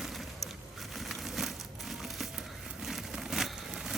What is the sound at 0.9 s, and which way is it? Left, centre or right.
Crushing, centre.